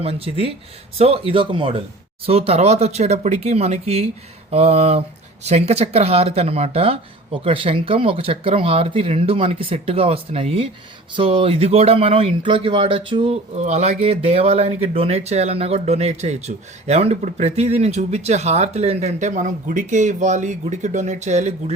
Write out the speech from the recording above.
మంచిది. సో ఇదొక model. So తర్వాత వచ్చేటప్పటికి మనకి శంఖచక్ర హారతి అనమాట. ఒక శంఖం, ఒక చక్రం హారతి రెండు మనకి సెట్గా వస్తున్నాయి. సో ఇది కూడా మనం ఇంట్లోకి వాడచ్చు, అలాగే దేవాలయానికి డొనేట్ చేయాలన్నా కూడా డొనేట్ చేయొచ్చు. ఏమంటే ఇప్పుడు ప్రతిదీ నేను చూపించే హారతులు ఏంటంటే మనం గుడికే ఇవ్వాలి, గుడికి డొనేట్ చేయాలి, గుడి.